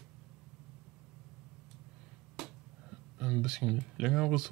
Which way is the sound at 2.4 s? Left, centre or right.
Centre.